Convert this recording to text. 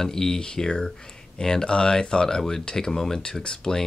E here, and I thought I would take a moment to explain.